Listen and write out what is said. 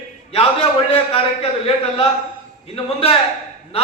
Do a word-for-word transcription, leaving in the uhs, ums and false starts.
ಯಾವುದೇ ಒಳ್ಳೆಯ ಕಾರ್ಯಕ್ಕೆ ಅದು ಲೇಟ್ ಅಲ್ಲ. ಇನ್ನು ಮುಂದೆ.